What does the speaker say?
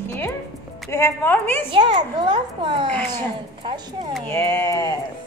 Here, do you have more, Miss? Yeah, the last one. Cushion. Cushion. Yes.